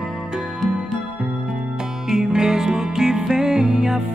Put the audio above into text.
E mesmo que venha.